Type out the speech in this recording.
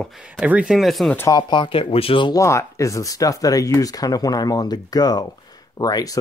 Everything that's in the top pocket, which is a lot, is the stuff that I use kind of when I'm on the go, right? So